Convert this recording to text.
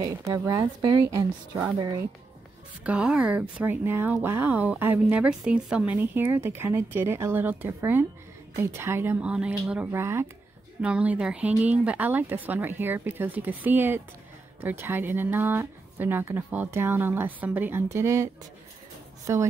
Okay, we have raspberry and strawberry scarves right now. Wow, I've never seen so many here. They kind of did it a little different. They tied them on a little rack. Normally they're hanging, but I like this one right here because you can see it. They're tied in a knot. They're not going to fall down unless somebody undid it. So I